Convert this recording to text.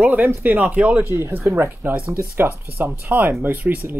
The role of empathy in archaeology has been recognised and discussed for some time, most recently